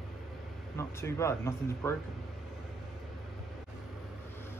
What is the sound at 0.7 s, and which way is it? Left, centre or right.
Speech, centre.